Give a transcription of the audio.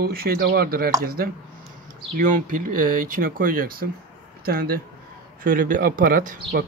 Bu şeyde vardır herkeste. Lion pil içine koyacaksın. Bir tane de şöyle bir aparat. Bak.